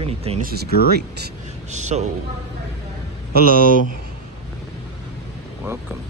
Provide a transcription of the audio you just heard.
Anything. This is great. So, hello. Welcome.